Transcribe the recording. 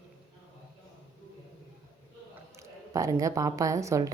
பாருங்கள், பாப்பா சொல்லிட்டா.